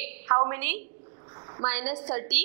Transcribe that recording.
How many? Minus 30.